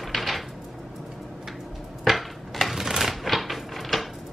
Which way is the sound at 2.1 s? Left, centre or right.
Centre.